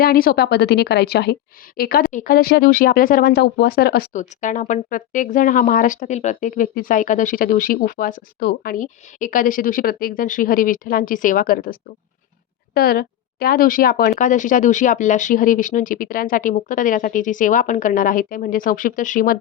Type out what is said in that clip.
आणि सोप्या पद्धतीने करायची आहे. एकादशीच्या दिवशी आपल्या सर्वांचा उपवास तर असतोच, कारण आपण प्रत्येकजण हा महाराष्ट्रातील प्रत्येक व्यक्तीचा एकादशीच्या दिवशी उपवास असतो आणि एकादशी दिवशी प्रत्येकजण श्रीहरी विठ्ठलांची सेवा करत असतो. तर त्या दिवशी आपण एकादशीच्या दिवशी आपल्याला श्रीहरी विष्णूंची पितरांसाठी मुक्तता देण्यासाठी जी सेवा आपण करणार आहे ते म्हणजे संक्षिप्त श्रीमद.